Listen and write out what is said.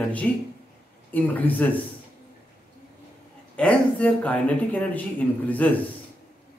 Energy increases. As their kinetic energy increases,